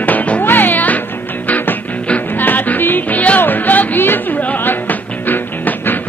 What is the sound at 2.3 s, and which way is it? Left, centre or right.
Music, left.